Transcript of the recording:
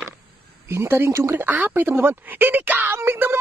Ini tadi yang cungkring apa ya teman-teman? Ini kambing teman-teman.